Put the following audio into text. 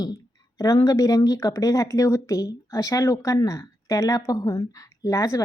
रंगबिरंगी कपडे घातले होते अशा लोकांना त्याला पाहून लाज.